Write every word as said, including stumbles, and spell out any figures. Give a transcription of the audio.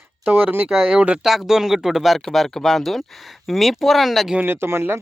तवर मी काय एवढं टाक दोन गटोड बारकं बारकं बांधून मी पोरांना घेऊन येतो म्हणलं.